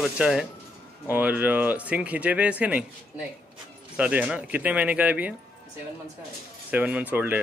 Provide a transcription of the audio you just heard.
बच्चा है और सिंग खींचे हुए इसके नहीं? नहीं। सादे है ना। कितने महीने का है अभी ये? 7 मंथ्स का है। 7 मंथ्स ओल्ड है।